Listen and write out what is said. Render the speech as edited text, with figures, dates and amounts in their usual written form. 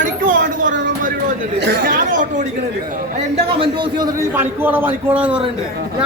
പണിക്ക് പോകാണ്ട് കുറേ ഇവിടെ വന്നിട്ടുണ്ട്. ഞാൻ ഓട്ടോ ഓടിക്കണത്. എന്റെ കമന്റ് ബോക്സിൽ വന്നിട്ട് ഈ പണിക്ക് പോടാ പണിക്ക് പോടാന്ന് പറയുന്നുണ്ട്.